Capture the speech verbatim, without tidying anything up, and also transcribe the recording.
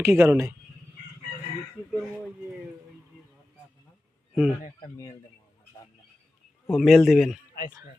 কি কারণে? বিক্রি করবো, ওই যে ওই যে ঘরটা আছে না, হুম। ওখানে একটা মেল দেবো আমরা ধান বানাবো। ও, মেল দিবেন? আইস।